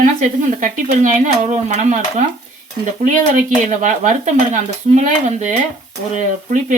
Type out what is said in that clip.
வேணால் சேர்த்துங்க. இந்த கட்டி பெருங்காயம் தான் அவ்வளோ ஒரு மணமாக இருக்கும். இந்த புளியோதரைக்கு இந்த வருத்தம் பாருங்க, அந்த சும்மலே வந்து ஒரு புளி.